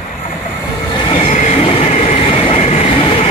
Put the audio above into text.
(no speech)